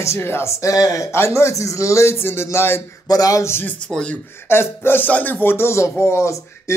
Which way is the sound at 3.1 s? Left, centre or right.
Left.